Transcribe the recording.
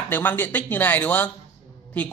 Đều mang điện tích như này đúng không? Thì.